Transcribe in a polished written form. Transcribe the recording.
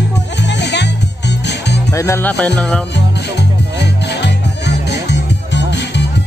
Final na, final round.